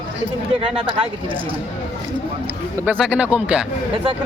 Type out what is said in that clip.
খেতে পিঠে খায় না তা খায় খেতে পিঠে। তো বেচা কিনা কম কে? বেচা।